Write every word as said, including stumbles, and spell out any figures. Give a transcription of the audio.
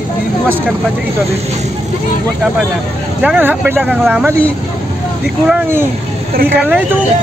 Diluaskan pajak itu, dibuat apanya. Jangan hak pedagang lama di, dikurangi. Di, karena itu.